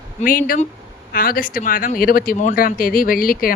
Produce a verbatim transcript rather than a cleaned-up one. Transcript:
மீண்டும் ஆகஸ்ட் மாதம் இருபத்தி மூன்றாம் தேதி வெள்ளிக்கிழமை.